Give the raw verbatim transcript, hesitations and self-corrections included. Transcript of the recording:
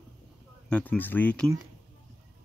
Nothing's leaking.